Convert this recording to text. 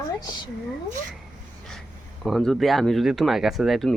আসো। এখন যদি আমি যদি তোমার কাছে যাই, তুমি।